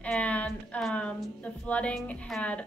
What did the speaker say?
And the flooding had